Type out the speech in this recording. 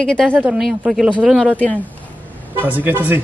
Que quitar ese tornillo porque los otros no lo tienen. Así que este sí.